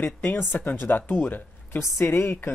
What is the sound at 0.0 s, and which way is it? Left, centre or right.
A woman's voice, left.